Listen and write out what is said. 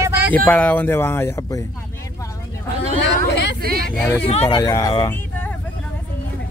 ¿Y para dónde van allá, pues? A ver, ¿para dónde van? A ver si para allá van.